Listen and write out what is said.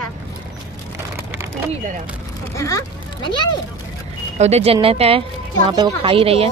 उधर जन्नत है, वहाँ पे वो खा ही रही है।